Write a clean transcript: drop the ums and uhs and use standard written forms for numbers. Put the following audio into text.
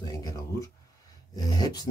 Engel olur. Hepsini.